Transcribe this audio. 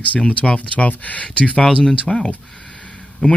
On the 12th of the 12th, 2012. And when